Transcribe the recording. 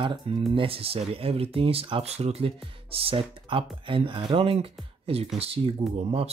Necessary. Everything is absolutely set up and running. As you can see, Google Maps.